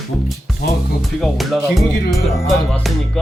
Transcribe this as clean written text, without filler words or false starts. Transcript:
더 그 높이가 올라가고 기울기를 끝까지 왔으니까.